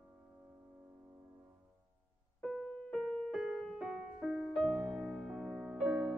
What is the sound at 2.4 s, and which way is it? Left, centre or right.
Keyboard, centre.